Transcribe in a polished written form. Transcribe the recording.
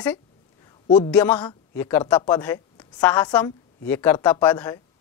जैसे उद्यमः ये कर्ता पद है, साहसम ये कर्ता पद है।